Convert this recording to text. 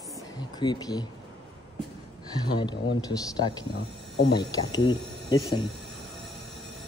Creepy. I don't want to stuck now. Oh my god, listen.